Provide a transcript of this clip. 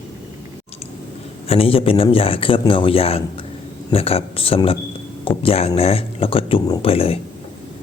อันนี้จะเป็นน้ำยาเคลือบเงายาง นะครับสำหรับกบยางนะ แล้วก็จุ่มลงไปเลย